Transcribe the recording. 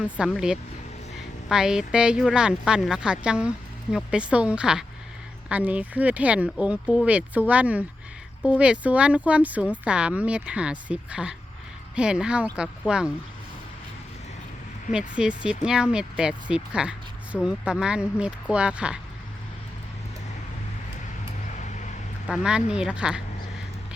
สำเร็จ ไปแต่อยู่ร้านปั้นละค่ะ จังยกไปส่งค่ะ อันนี้คือแท่นองค์ปู่เวสสุวรรณ ปู่เวสสุวรรณความสูง3เมตร50ค่ะ แท่นเฮากับกว้าง เมตร40ยาวเมตร80ค่ะ สูงประมาณเมตรกว่าค่ะ ประมาณนี้ละค่ะ